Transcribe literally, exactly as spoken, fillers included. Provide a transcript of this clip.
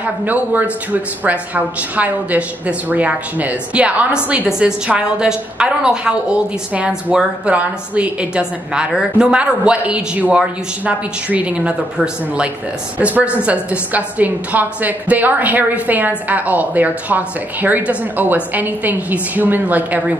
I have no words to express how childish this reaction is. Yeah, honestly, this is childish. I don't know how old these fans were, but honestly, it doesn't matter. No matter what age you are, you should not be treating another person like this. This person says, disgusting, toxic. They aren't Harry fans at all. They are toxic. Harry doesn't owe us anything. He's human like everyone.